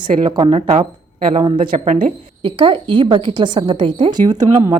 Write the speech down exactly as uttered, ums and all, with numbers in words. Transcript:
సేల్లో కొన్న టాప్ ఎలా ఉందో చెప్పండి. ఇక ఈ బకెట్ల సంగతి అయితే జీవితంలో.